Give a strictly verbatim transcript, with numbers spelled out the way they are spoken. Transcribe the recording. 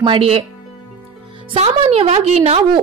ಮಾಡಿ. ಸಾಮಾನ್ಯವಾಗಿ ನಾವು.